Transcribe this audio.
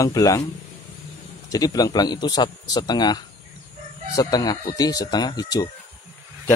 Belang. Jadi belang-belang itu setengah putih, setengah hijau.